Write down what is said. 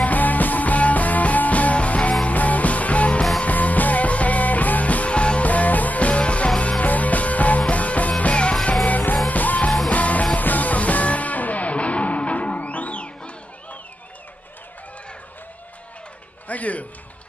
Thank you.